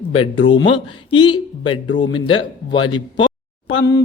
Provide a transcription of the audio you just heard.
Bedroom. ഈ ബെഡ്റൂമിന്റെ വലിപ്പം.